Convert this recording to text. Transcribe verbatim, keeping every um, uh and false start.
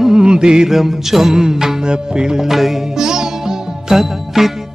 மந்திரம் சொன்ன பிள்ளை தத்தி.